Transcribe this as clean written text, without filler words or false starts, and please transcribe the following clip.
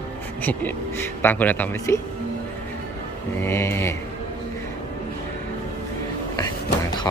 ตามคุณอะตอมไปสิ นี่ อ่ะวางของ